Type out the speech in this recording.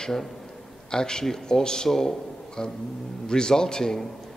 Actually also resulting.